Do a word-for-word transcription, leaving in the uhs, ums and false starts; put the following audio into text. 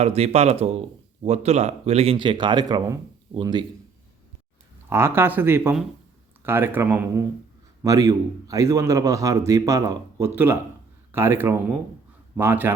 దీపాలతో ఒత్తుల వెలిగించే కార్యక్రమం ఉంది. ఆకాశదీపం కార్యక్రమము మరియు ఐదు వందల పదహారు దీపాల ఒత్తుల కార్యక్రమము మా ఛానల్.